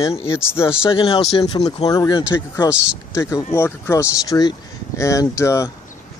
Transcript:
It's the second house in from the corner. We're going to take a walk across the street and.